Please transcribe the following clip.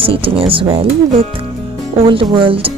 Seating as well with old world